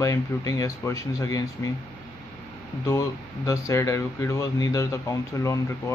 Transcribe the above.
By imputing aspersions against me, though the said advocate was neither the counsel on record.